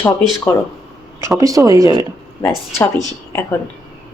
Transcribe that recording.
6 piece করো। 6 piece তো হয়ে যাবে না। ব্যাস 6 পিসই এখন।